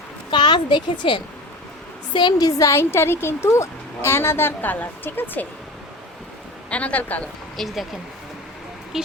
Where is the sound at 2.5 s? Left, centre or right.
Left.